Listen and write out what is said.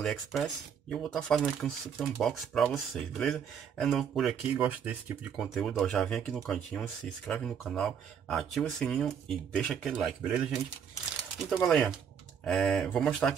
AliExpress e eu vou estar fazendo aqui um super unboxing pra vocês, beleza? É novo por aqui, gosto desse tipo de conteúdo, ó, já vem aqui no cantinho, se inscreve no canal, ativa o sininho e deixa aquele like, beleza, gente? Então, galerinha, vou mostrar aqui.